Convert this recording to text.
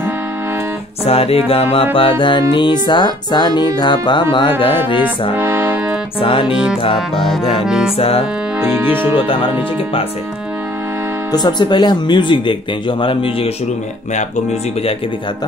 सा रे गा मा पा धा नी सा, सा नी धा पा मा गा रे सा, सा नी धा पा धा नी सा। तो ये गीत शुरू होता है हमारा नीचे के पास है। तो सबसे पहले हम म्यूजिक देखते हैं, जो हमारा म्यूजिक है शुरू में मैं आपको म्यूजिक बजा के दिखाता।